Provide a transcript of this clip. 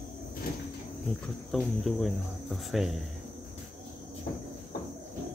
มีข้าวต้มด้วยนะครับกาแฟ